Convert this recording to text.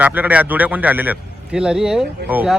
आपल्याकडे आज जोड्या कोणत्या आलेल्या आहेत? खिलारी आहे. हो. चार.